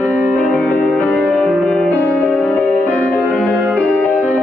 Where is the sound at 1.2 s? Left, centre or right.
Centre.